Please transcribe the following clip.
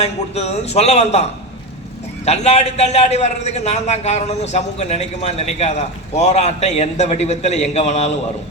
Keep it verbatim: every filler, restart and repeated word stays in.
வாங்கி கொடுத்ததுன்னு சொல்ல வந்தான். தள்ளாடி தள்ளாடி வர்றதுக்கு நான் தான் காரணம்னு சமூகம் நினைக்குமா நினைக்காதா? போராட்டம் எந்த வடிவத்தில் எங்கே வேணாலும் வரும்.